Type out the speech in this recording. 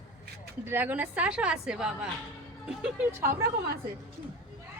ড্রাগনের চাষও আছে বাবা, সব রকম আছে।